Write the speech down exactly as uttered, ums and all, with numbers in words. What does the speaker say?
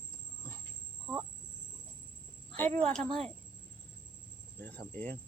ให้พี่วาทำให้ เดี๋ยวทำเอง